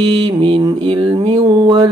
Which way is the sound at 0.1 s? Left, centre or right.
Centre.